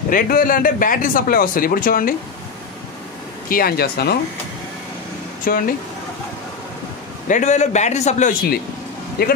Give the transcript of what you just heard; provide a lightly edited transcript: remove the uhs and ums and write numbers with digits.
Red వైర్లో అంటే battery supply వస్తుంది. ఇప్పుడు చూడండి, కీ ఆన్ చేస్తాను, చూడండి రెడ్ వైర్లో బ్యాటరీ సప్లై వచ్చింది. ఇక్కడ.